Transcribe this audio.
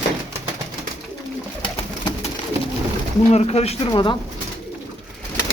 Bunları karıştırmadan.